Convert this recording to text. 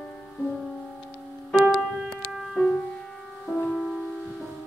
(no speech)